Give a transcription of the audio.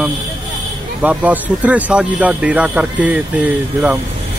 بابا ستھرے شاہ جی دا ڈیرا کر کے ایتھے جیہڑا۔